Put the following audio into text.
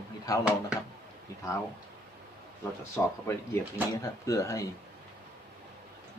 มีเท้าเรานะครับมีเท้า เราจะสอดเข้าไปเหยียบอย่างนี้นะครับเพื่อให้